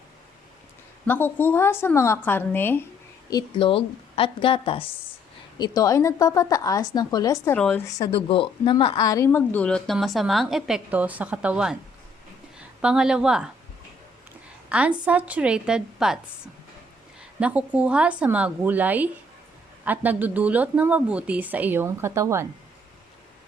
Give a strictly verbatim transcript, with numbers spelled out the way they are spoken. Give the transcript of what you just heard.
Makukuha sa mga karne, itlog, at gatas. Ito ay nagpapataas ng kolesterol sa dugo na maaaring magdulot ng masamang epekto sa katawan. Pangalawa, unsaturated fats. Nakukuha sa mga gulay at nagdudulot ng mabuti sa iyong katawan.